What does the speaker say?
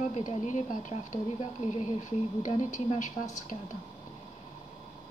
را به دلیل بدرفتاری و غیرحرفهای بودن تیمش فسخ کردم.